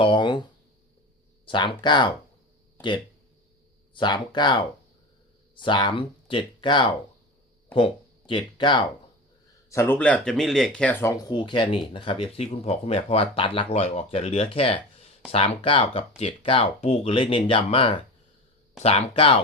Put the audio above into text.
2 3 9 7 3 9 3 7 9 6 7 9 สรุปแล้วจะมีเลขแค่2คู่แค่นี้นะครับ FC คุณพ่อคุณแม่เพราะว่าตัดหลักลอยออกจะเหลือแค่39กับ79ปูก็เลยเน้นย้ำมา39